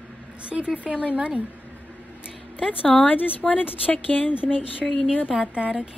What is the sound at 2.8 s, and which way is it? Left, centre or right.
A woman's voice, left.